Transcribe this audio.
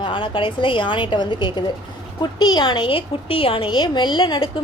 ஆனால் கடைசியில் யானைகிட்ட வந்து கேட்குது. குட்டி யானையே குட்டி யானையே மெல்ல நடக்கும்.